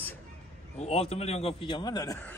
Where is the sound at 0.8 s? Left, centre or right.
Left.